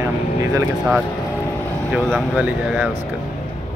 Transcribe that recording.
हम डीजल के साथ जो रंग वाली जगह है उसका।